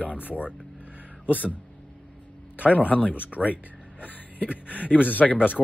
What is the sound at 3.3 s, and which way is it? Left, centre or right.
Speech, centre.